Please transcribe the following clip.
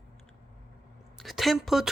템퍼.